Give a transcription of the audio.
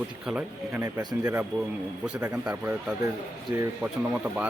প্রতীক্ষালয়, এখানে প্যাসেঞ্জাররা বসে থাকেন, তারপরে তাদের যে পছন্দ মতো বাস।